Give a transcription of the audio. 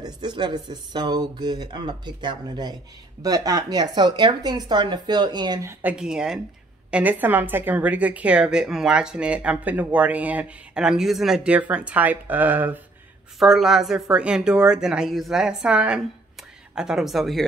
This lettuce is so good. I'm going to pick that one today. But yeah, so everything's starting to fill in again. And this time I'm taking really good care of it and watching it. I'm putting the water in, and I'm using a different type of fertilizer for indoor than I used last time. I thought it was over here.